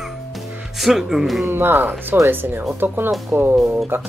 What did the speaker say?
うん。まあそうですね、男の子学